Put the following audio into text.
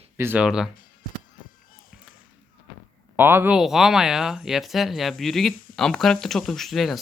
Biz de oradan. Abi oha ama ya. Yeter ya, bir yürü git. Ama bu karakter çok da güçlü değil aslında.